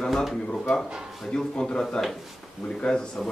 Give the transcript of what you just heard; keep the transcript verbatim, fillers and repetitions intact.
Гранатами в руках входил в контратаки, увлекая за собой.